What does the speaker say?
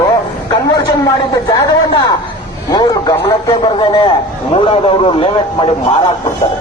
Conversion ಮಾಡಿದ್ದ ಜಾಗವನ್ನ ಇವರು ಗಮನಕ್ಕೆ ಬರ್ದೇನೆ ಮೂಡಾದವರು ಲೇಔಟ್ ಮಾಡಿ ಮಾರಾಕ್ಬಿಡ್ತಾರೆ.